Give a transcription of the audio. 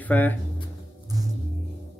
Fair.